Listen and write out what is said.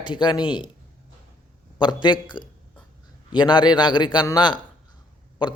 ठिकाणी प्रत्येक येणारे नागरिकांना.